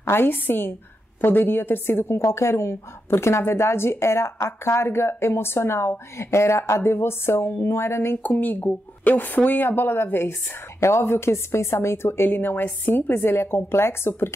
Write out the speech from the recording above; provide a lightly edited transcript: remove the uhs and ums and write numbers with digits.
Aí sim, poderia ter sido com qualquer um, porque na verdade era a carga emocional, era a devoção, não era nem comigo. Eu fui a bola da vez. É óbvio que esse pensamento ele não é simples, ele é complexo, porque